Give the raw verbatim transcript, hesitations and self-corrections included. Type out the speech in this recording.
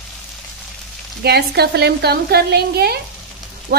Gas का flame कम कर लेंगे।